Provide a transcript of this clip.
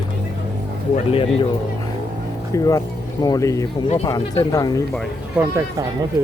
บวชเรียนอยู่ ที่วัดโมลีผมก็ผ่านเส้นทางนี้บ่อย ความแตกต่างก็คือ